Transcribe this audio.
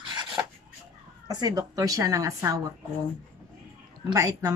Kasi doktor siya ng asawa ko. Ang bait naman.